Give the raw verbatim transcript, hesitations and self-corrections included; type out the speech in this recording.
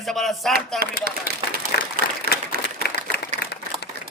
मला सार्थ अभिमान आहे.